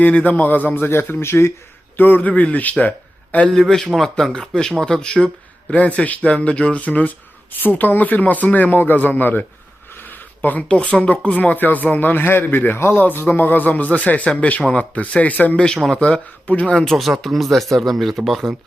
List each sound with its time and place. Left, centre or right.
0.0 s speech: left
2.0 s speech: left
3.5 s speech: centre; by 9.5 s left
9.9 s a sound: left
10.7 s speech: centre
15.5 s speech: centre
16.7 s speech: centre